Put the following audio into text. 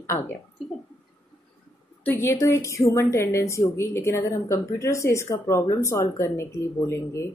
आ गया, ठीक है। तो ये तो एक ह्यूमन टेंडेंसी होगी, लेकिन अगर हम कंप्यूटर से इसका प्रॉब्लम सॉल्व करने के लिए बोलेंगे।